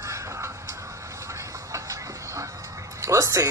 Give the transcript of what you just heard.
We'll see.